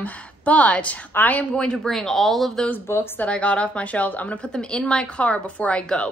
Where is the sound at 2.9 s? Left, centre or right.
Left.